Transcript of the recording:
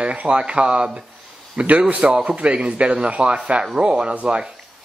High carb McDougall style cooked vegan is better than a high fat raw. And I was like,